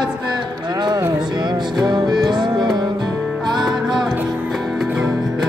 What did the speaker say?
Seems to whisper and hush.